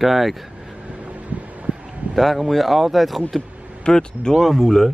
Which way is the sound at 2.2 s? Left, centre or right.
Centre.